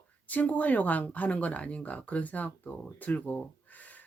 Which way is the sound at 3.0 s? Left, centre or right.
Left.